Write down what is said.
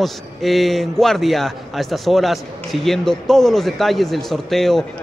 En guardia a estas horas, siguiendo todos los detalles del sorteo.